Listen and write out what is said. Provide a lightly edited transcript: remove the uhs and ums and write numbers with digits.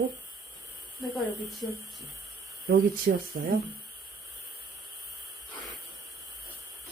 내가 여기 지었지. 여기 지었어요?